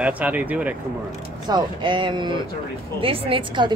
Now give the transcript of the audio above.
That's how they do it at Kimura. So, this needs.